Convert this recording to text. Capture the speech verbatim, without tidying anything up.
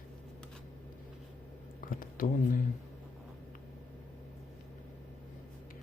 Картони.